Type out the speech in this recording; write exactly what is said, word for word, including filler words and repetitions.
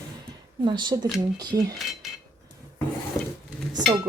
Nasze drinki są